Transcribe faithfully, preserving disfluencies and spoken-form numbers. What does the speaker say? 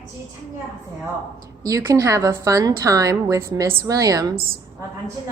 같이 참여하세요. You can have a fun time with Miss Williams. 어, 당신.